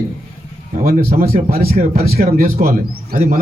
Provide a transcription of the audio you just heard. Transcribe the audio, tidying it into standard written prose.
అవన్నీ సమస్యలు పరిష్కారం చేసుకోవాలి. అది మన.